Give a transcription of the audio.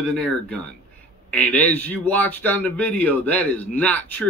An air gun. And as you watched on the video, that is not true.